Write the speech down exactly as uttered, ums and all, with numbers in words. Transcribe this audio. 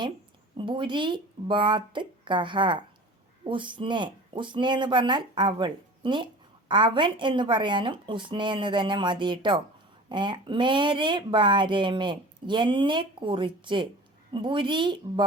ബുരി ബാത്ത് കഹ ഉസ്നെ. ഉസ്നെ എന്ന് പറഞ്ഞാൽ അവൾ. ഇനി അവൻ എന്ന് പറയാനും ഉസ്നെ എന്ന് തന്നെ മതി കേട്ടോ. മേരെ ബാരേമേ, എന്നെ കുറിച്ച്, ബുരി.